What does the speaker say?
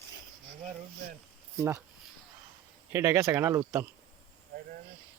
না, এটা গেছে কেন উঠতাম।